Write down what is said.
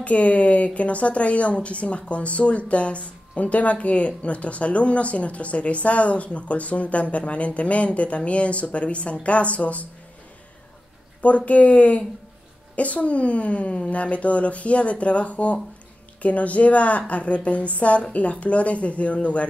Que nos ha traído muchísimas consultas, un tema que nuestros alumnos y nuestros egresados nos consultan permanentemente, también supervisan casos, porque es una metodología de trabajo que nos lleva a repensar las flores desde un lugar.